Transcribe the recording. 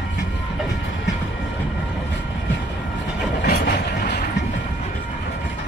(no speech)